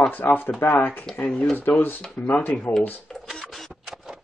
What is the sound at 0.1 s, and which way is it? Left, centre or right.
Speech, left.